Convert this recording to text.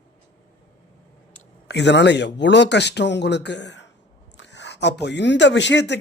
இதனால் எவ்வளோ கஷ்டம் உங்களுக்கு. அப்போ இந்த விஷயத்துக்கு.